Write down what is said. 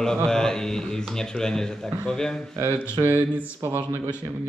I znieczulenie, że tak powiem. Czy nic poważnego się nie